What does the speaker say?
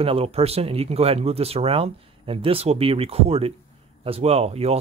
That little person, and you can go ahead and move this around, and this will be recorded as well. You